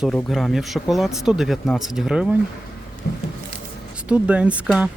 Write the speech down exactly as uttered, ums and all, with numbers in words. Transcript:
сорок грамів шоколад сто дев'ятнадцять гривень. Студентська.